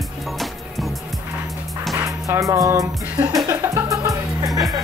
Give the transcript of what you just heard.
Hi, Mom.